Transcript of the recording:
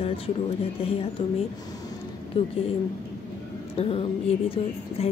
दर्द शुरू हो जाता है हाथों में, क्योंकि ये भी तो।